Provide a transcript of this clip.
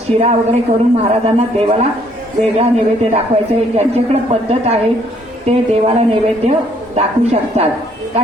शिरा वगैरे करून महाराजांना देवाला वेगळा नैवेद्य दाखवायचा आहे. ज्यांच्याकडे पद्धत आहे ते देवाला नैवेद्य दाखवू शकतात.